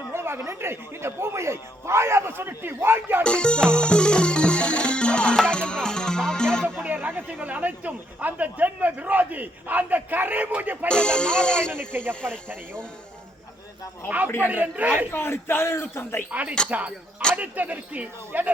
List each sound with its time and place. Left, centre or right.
0.1 s a sound: right
0.4 s speech: right
3.2 s music: centre
6.8 s speech: right
10.8 s speech: centre
11.7 s speech: right
14.4 s speech: right
15.1 s a man's voice: left
16.3 s speech: right